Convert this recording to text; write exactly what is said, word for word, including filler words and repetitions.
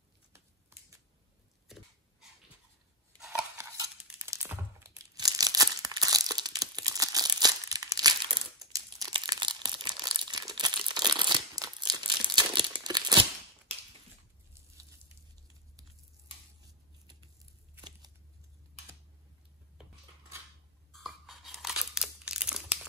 (no speech)